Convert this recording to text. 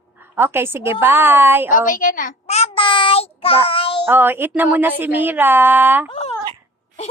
Okay, sige, bye. Oh, Bye-bye ka na. Bye-bye, guys. Oh, eat na muna si Mira.